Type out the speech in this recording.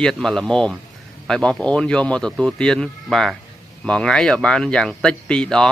ជាតិមកល្មមហើយបងប្អូនយកមកទទួលទានបាទមួយថ្ងៃឲ្យបានយ៉ាងតិច2ដង។